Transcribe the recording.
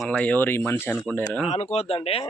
మళ్ళీ ఎవరు ఈ మనిషి అనుకుంటారు? అనుకోవద్దండి.